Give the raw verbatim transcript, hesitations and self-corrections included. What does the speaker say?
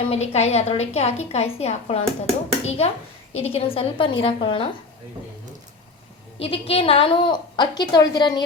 ಆಮೇಲೆ ಕಾಯಿ ಅದರೊಳಗೆ ಹಾಕಿ ಕಾಯಿಸಿ ಹಾಕೊಳ್ಳೋ ಅಂಥದ್ದು. ಈಗ ಇದಕ್ಕೆ ನಾನು ಸ್ವಲ್ಪ ನೀರು ಹಾಕೊಳ್ಳೋಣ. ಇದಕ್ಕೆ ನಾನು ಅಕ್ಕಿ ತೊಳೆದಿರೋ ನೀರು.